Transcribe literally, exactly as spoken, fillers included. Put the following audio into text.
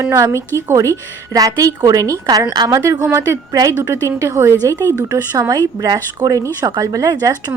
আমি কি করি, রাতেই করে নিই, কারণ আমাদের ঘুমাতে প্রায় দুটো তিনটে হয়ে যায়, তাই দুটোর সময় ব্রাশ করে নিই সকালবেলায় জাস্ট।